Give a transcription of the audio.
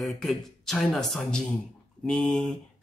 kɛ China saji ni.